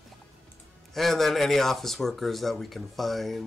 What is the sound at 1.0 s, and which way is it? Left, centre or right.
Speech, centre.